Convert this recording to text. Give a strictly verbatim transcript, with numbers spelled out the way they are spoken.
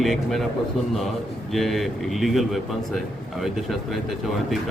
एक महिन्यापासून जे इलिगल वेपन्स आहे, अवैध शस्त्र आहे, त्याच्यावरती.